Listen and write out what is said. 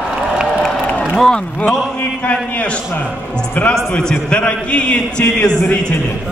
Вон, вон. Ну и, конечно, здравствуйте, дорогие телезрители!